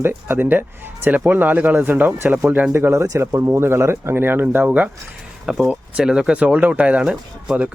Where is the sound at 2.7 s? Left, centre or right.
Right.